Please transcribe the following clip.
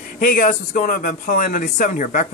Hey guys, what's going on? Ben Paul 97 here, back.